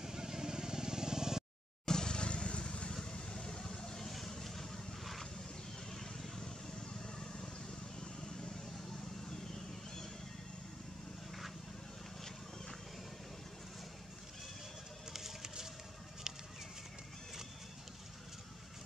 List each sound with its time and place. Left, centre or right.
0.0 s vehicle: centre
1.9 s vehicle: left
2.9 s vehicle: left
8.2 s vehicle: left
15.1 s fire: centre
16.3 s a sound: right